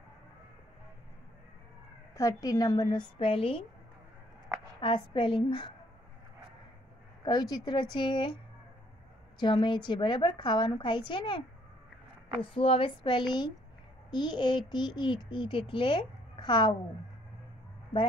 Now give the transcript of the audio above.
13 નંબરનું સ્પેલિંગ. આ સ્પેલિંગમાં કયું ચિત્ર છે? જમે છે, બરાબર? ખાવાનું ખાય છે ને? તો શું આવે spelling? EAT, eat. Eat એટલે ખાવું, બરાબર.